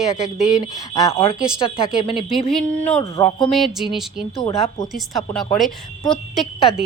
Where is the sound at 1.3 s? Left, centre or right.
Centre.